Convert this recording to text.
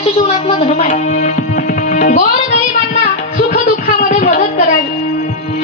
जीवनातला धर्म आहे. गोर गरिबांना सुख दुःखामध्ये मदत करावी.